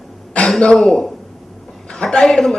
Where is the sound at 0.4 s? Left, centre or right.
Left.